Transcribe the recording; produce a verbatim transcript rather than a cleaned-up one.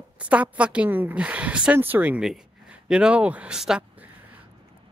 Stop fucking censoring me. You know, stop.